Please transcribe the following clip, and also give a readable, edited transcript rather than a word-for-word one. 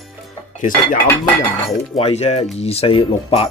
其實25蚊又唔係好貴啫，2468。